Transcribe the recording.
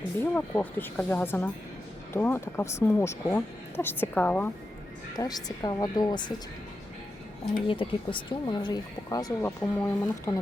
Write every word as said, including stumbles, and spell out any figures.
Біла кофточка в'язана, то така в смужку. Теж цікава, теж цікава досить. Є такі костюми, я вже їх показувала, по-моєму. Ну, хто не